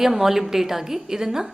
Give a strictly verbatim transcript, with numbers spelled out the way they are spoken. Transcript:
Molybdate ಆಗಿ ಇದನ್ನ.